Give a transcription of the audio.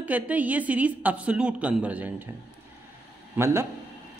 कहते हैं ये series absolute convergent है, मतलब।